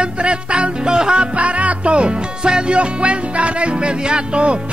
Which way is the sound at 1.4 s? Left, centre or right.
Right.